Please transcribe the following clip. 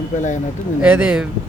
అయినట్టు ఏది?